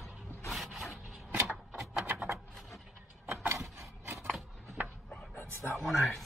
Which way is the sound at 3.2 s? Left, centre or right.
Right.